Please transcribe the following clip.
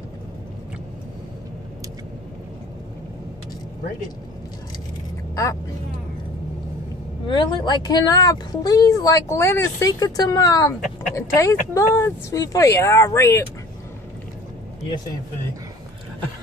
Rate it. Really? Like, can I please, like, let it sink into my taste buds before I rate it? Yes, Aunt Faye.